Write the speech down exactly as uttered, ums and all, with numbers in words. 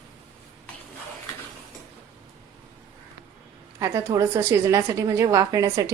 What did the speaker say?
आता थोडंसं शिजण्यासाठी म्हणजे वाफ येण्यासाठी.